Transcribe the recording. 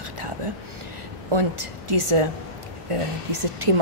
Habe. Und diese Thema.